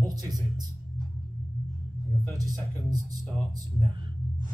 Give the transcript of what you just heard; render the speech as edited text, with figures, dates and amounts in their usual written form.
What is it? Your 30 seconds starts now.